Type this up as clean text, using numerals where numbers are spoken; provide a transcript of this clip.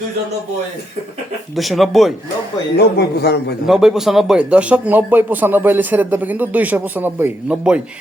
290। 90, 95। 90 95। দর্শক, 90 95 হলে ছেড়ে দেবে কিন্তু 295, 90।